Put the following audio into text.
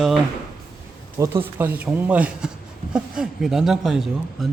워터스팟이 정말 이게 난장판이죠.